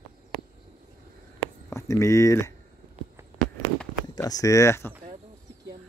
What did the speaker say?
Parte de milho. Aí tá certo.